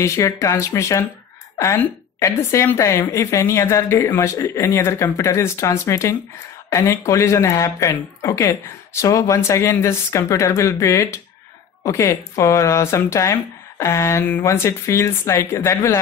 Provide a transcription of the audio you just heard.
Initiate transmission, and at the same time if any other computer is transmitting, any collision happen, okay, so once again this computer will wait, okay, for some time, and once it feels like that will